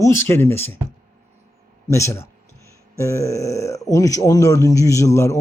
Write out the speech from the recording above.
Kelimesi mesela. 13-14. Yüzyıllar,